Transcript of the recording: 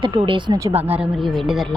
2 days నుంచి బంగారం మరియు వెండి ధరల.